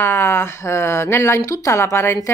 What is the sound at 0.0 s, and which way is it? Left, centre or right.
Speech, left.